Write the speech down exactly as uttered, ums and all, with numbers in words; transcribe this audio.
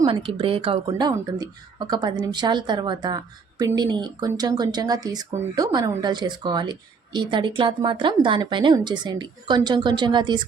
మనకి బ్రేక్ అవ్వకుండా ఉంటుంది. ఒక పది నిమిషాల తర్వాత పిండిని కొంచెం కొంచెంగా తీసుకుంటూ మనం ఉండలు చేసుకోవాలి. ఈ తడి క్లాత్ మాత్రం దానిపైనే ఉంచేసేయండి. కొంచెం కొంచెంగా తీసుకు.